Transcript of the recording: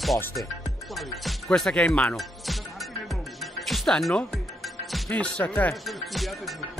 Poste. Questa che hai in mano. Ci stanno? Pensa a te.